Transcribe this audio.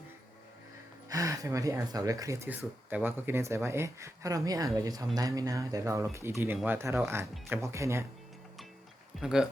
เป็นวันที่อ่านสอบและเครียดที่สุด แต่ว่าก็คิดในใจว่า เอ๊ะ ถ้าเราไม่อ่านเราจะทำได้ไหมนะ แต่เราคิดอีกทีหนึ่งว่าถ้าเราอ่านเฉพาะแค่เนี้ย มันก็